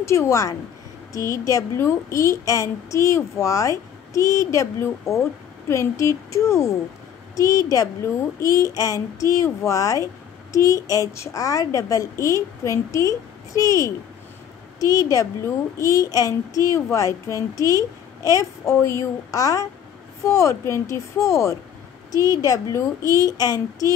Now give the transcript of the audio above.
21, TWENTY TWO 22, TWENTY THREE 23, TWENTY 20 FOUR 4 24, TWENT.